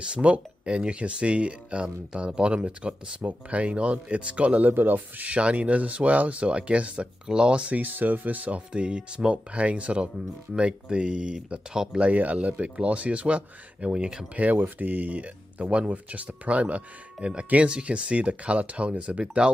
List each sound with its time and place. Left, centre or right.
0.0 s speech: right
3.2 s speech: right
4.6 s speech: right
5.2 s speech: right
7.7 s speech: right
8.7 s speech: right
12.0 s speech: right
14.3 s speech: right
14.6 s speech: right
17.6 s speech: right